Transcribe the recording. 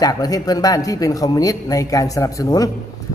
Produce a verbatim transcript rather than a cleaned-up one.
จากประเทศเพื่อนบ้านที่เป็นคอมมิวนิสต์ในการสนับสนุน